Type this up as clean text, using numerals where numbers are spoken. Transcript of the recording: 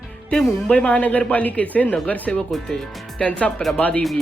ते मुंबई महानगरपालिकेचे नगरसेवक होते. त्यांचा प्रभादेवी.